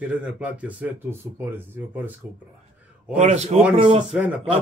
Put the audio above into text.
Red naplatio sve, tu su poreska uprava. Poreska uprava, Oni su sve naplatili.